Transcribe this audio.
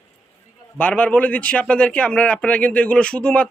বারবার বলে দিচ্ছি আপনাদেরকে, আপনারা কিন্তু এগুলো শুধুমাত্র।